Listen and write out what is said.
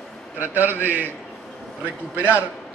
Tratar de recuperar.